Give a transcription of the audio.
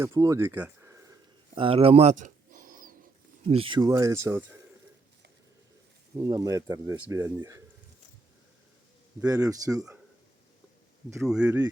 Плодика, а аромат відчувається от, ну, на метр десь біля них. Деревцю другий рік.